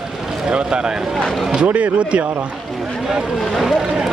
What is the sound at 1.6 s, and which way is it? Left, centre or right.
Speech, right.